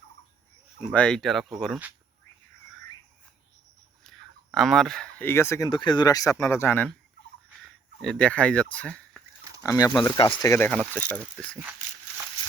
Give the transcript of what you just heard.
বা এইটা লক্ষ্য করুন, আমার এই গাছে কিন্তু খেজুর আসছে, আপনারা জানেন, দেখাই যাচ্ছে। আমি আপনাদের কাছ থেকে দেখানোর চেষ্টা করতেছি।